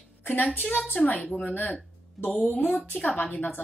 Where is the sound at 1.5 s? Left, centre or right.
Left.